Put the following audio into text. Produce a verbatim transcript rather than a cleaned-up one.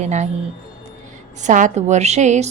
नाही. सात वर्षे.